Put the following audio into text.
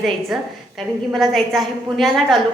जायचं, कारण की मला जायचं आहे पुण्याला डॉलू.